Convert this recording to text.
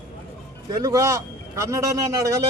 తెలుగా కన్నడని అని అడగలే.